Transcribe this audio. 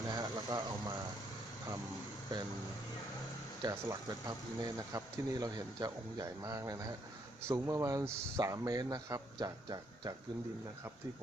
นะฮะแล้วก็เอามาทำเป็น แกะสลักเป็นพระพิฆเนศนะครับ ที่นี่เราเห็นจะองค์ใหญ่มากเลยนะฮะสูงประมาณ 3 เมตรนะครับ จากพื้นดินนะครับที่